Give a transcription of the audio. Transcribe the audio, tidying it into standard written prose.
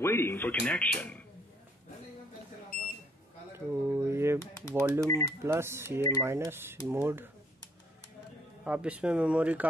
Waiting for connection. तो ये volume plus, ये माइनस मोड। आप इसमें मेमोरी कार्ड।